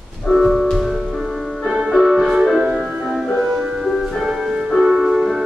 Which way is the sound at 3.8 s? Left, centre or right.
Centre.